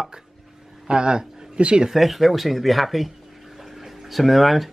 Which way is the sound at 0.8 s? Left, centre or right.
Right.